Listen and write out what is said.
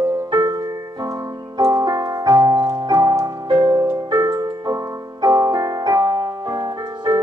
(no speech)